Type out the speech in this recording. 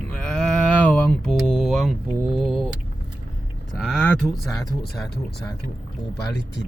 แล้ววังปู่วังปู่ สาธุสาธุสาธุสาธุปู่ปาริจิต